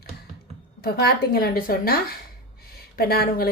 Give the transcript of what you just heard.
இப்போ பார்த்தீங்களன்னு சொன்னால் இப்போ நான் உங்களுக்கு.